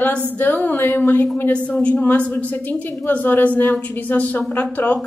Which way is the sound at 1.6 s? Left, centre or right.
Left.